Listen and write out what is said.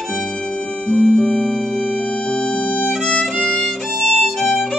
(no speech)